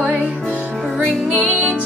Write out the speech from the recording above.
Bring me.